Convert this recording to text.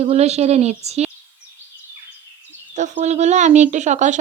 এগুলো সেরে নিচ্ছি। তো ফুলগুলো আমি একটু সকাল।